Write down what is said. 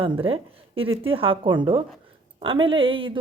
ಅಂದರೆ ಈ ರೀತಿ ಹಾಕ್ಕೊಂಡು ಆಮೇಲೆ ಇದು.